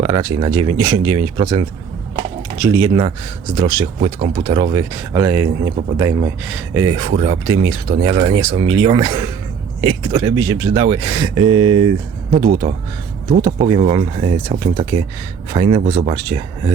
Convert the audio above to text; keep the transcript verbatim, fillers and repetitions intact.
A raczej na dziewięćdziesiąt dziewięć procent, czyli jedna z droższych płyt komputerowych, ale nie popadajmy w hurra optymizm, to nadal nie są miliony, które by się przydały. No dłuto. Dłuto, powiem wam, całkiem takie fajne, bo zobaczcie,